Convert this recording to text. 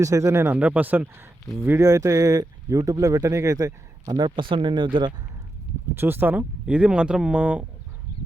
అయితే నేను 100% వీడియో అయితే యూట్యూబ్లో పెట్టనీకైతే 100% నేను జర చూస్తాను. ఇది మాత్రం.